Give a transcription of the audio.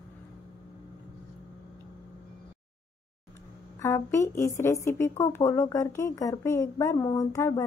आप भी इस रेसिपी को फॉलो करके घर पे एक बार मोहनथाल।